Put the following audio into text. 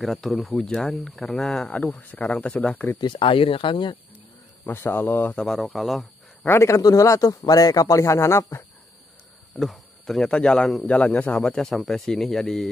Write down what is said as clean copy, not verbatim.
Segera turun hujan karena aduh sekarang teh sudah kritis airnya Kang nya. Masya Allah, tabarakallah. Kang di kantun heula tuh bade kapalihan handap. Aduh, ternyata jalannya sahabat ya sampai sini ya di.